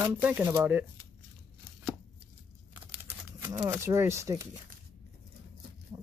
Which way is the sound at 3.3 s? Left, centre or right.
Centre.